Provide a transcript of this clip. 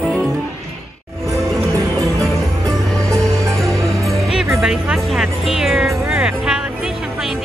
Hey everybody, Flat Cat's here. We're at Palace Station playing.